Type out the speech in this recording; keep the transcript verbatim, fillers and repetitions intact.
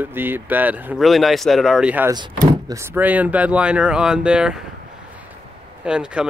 The bed. Really nice that it already has the spray and bed liner on there. And coming